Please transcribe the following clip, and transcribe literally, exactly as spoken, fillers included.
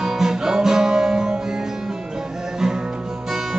No long view ahead.